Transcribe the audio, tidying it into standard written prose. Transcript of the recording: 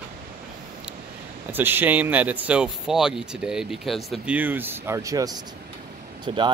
It's a shame that it's so foggy today because the views are just to die.